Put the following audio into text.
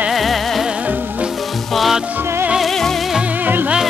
But sailing.